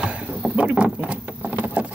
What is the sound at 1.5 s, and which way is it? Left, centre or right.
Vehicle, right.